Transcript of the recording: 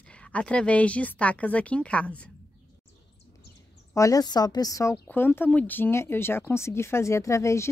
através de estacas aqui em casa. Olha só, pessoal, quanta mudinha eu já consegui fazer através de